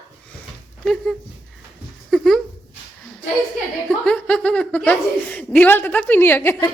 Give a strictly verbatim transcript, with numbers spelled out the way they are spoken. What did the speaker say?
જઈશ કે દેખો. દિવાલ તો તપી નહીં શકે.